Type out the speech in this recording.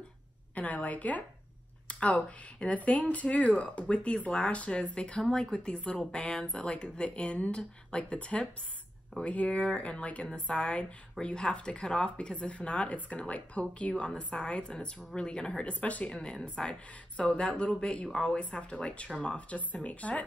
And I like it. Oh, and the thing too with these lashes, they come like with these little bands at like the end, like the tips over here and like in the side where you have to cut off, because if not, it's gonna like poke you on the sides and it's really gonna hurt, especially in the inside. So that little bit you always have to like trim off just to make sure.